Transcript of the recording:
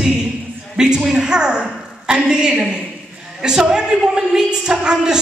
Between her and the enemy. And so every woman needs to understand.